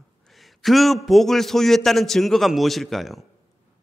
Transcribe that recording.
그 복을 소유했다는 증거가 무엇일까요?